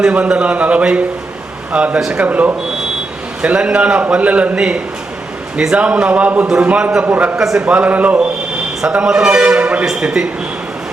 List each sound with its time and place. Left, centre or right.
0.0 s a man's voice: centre
7.3 s speech: centre
7.6 s a man's voice: right
9.8 s speech: centre